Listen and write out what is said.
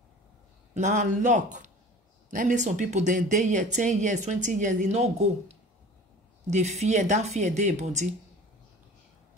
Na luck. Na im make some people dem dey here 10 years, 20 years, e no go. Dey fear, that fear dey body.